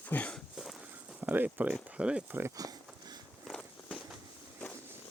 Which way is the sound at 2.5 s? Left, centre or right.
Right.